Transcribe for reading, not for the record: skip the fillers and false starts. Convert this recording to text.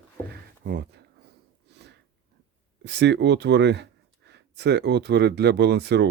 От. Всі отвори, це отвори для балансировки.